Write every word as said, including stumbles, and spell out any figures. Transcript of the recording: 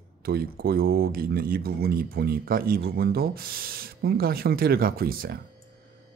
또 있고 여기 있는 이 부분이 보니까 이 부분도 뭔가 형태를 갖고 있어요.